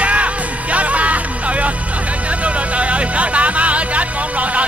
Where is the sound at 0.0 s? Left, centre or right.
Right.